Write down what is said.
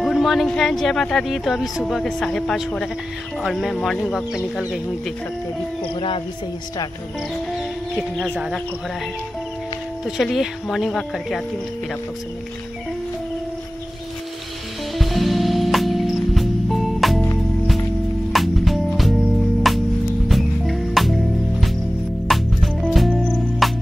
Good morning friend, जय माता दी। तो अभी सुबह के 5:30 हो रहा है और मैं मॉर्निंग वॉक पे निकल गई हूँ। देख सकते हैं अभी कोहरा अभी से ही स्टार्ट हो गया है, कितना ज़्यादा कोहरा है। तो चलिए मॉर्निंग वॉक करके आती हूँ, तो फिर आप लोग से मिलती हूँ।